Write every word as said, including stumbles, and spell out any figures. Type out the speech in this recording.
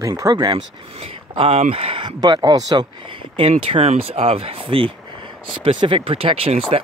Programs, um, but also in terms of the specific protections that